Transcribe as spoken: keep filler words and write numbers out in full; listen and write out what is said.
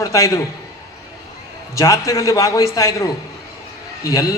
ಮಾಡ್ತಾ ಇದ್ರು, ಜಾತ್ರೆಗಳಲ್ಲಿ ಭಾಗವಹಿಸ್ತಾ ಇದ್ರು. ಈ ಎಲ್ಲ.